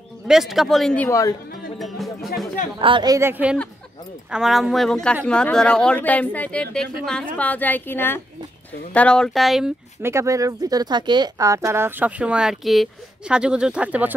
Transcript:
Best couple in the world. আর এই দেখেন আমার আম্মু এবং কাকিমা, তারা অল টাইম দেখি মাছ পাওয়া যায় কিনা। তারা অল টাইম মেকআপের ভিতরে থাকে, আর তারা সবসময় আর কি সাজুগুজু থাকতে পছন্দ।